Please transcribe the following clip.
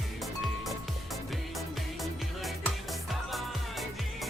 Динь, динь, білий дим, вставай.